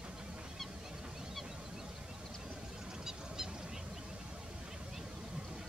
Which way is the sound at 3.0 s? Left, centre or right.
Centre.